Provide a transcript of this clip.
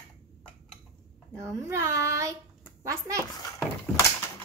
Đúng rồi. What's next?